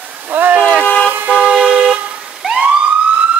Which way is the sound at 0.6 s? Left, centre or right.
Right.